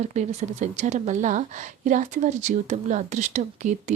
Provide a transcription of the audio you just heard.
శని సంచారం వల్ల ఈ రాశి వారి జీవితంలో అదృష్టం, కీర్తి,